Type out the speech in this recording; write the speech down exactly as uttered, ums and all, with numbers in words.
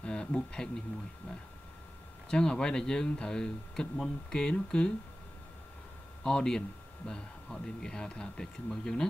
Boost page នេះមួយបាទអញ្ចឹងអ្វីដែលយើងត្រូវគិតមុនគេនោះគឺ audience បាទ audience គេហៅថាអតិថិជនរបស់យើងហ្នឹង។